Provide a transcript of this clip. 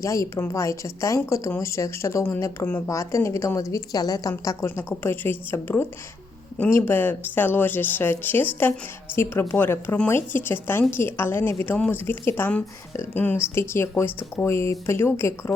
Я її промиваю частенько, тому що якщо довго не промивати, невідомо звідки, але там також накопичується бруд. Ніби все ложиш чисте, всі прибори промиті, чистенькі, але невідомо звідки там стільки якоїсь такої пилюки,